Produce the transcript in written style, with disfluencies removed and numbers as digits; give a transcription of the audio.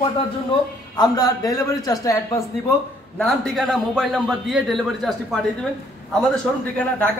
পাঠার জন্য আমরা ডেলিভারি চার্জটা অ্যাডভান্স নিব। নাম, ঠিকানা, মোবাইল নাম্বার দিয়ে ডেলিভারি চার্জটি পাঠিয়ে দেবেন। আমাদের শোরুম ঠিকানা ঢাকা।